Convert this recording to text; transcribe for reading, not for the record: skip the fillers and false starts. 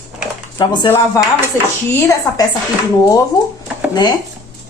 Pra você lavar, você tira essa peça aqui de novo, né?